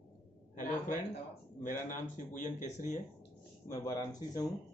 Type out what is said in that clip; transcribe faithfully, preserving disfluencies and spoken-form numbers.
Hello friend, मेरा नाम शिवपूजन केसरी है, मैं वाराणसी से हूँ।